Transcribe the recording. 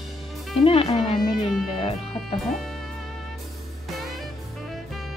هنا هنعمل الخط اهو.